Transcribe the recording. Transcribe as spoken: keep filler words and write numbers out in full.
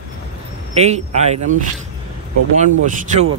Eight items, but one was two.